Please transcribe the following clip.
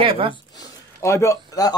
Together. I